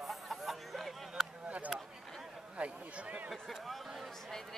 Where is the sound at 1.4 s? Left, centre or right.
Right.